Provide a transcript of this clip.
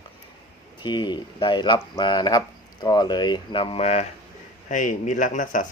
ที่ได้รับมานะครับ ก็เลยนำมา ให้มิตรรักนักสะสม